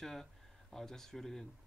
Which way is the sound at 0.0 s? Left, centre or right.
Centre.